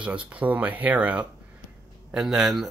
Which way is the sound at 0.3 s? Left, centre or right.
Centre.